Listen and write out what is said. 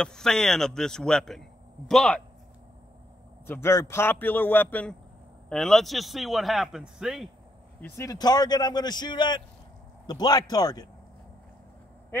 A fan of this weapon, but it's a very popular weapon, and let's just see what happens. See? You see the target I'm going to shoot at? The black target.